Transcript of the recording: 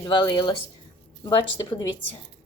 Відвалилось. Бачите, подивіться.